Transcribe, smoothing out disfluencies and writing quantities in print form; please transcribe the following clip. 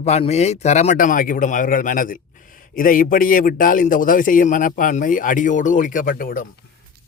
மனப்பான்மையை தரமட்டமாக்கிவிடும் அவர்கள் மனதில். இதை இப்படியே விட்டால் இந்த உதவி செய்யும் மனப்பான்மை அடியோடு ஒழிக்கப்பட்டுவிடும்.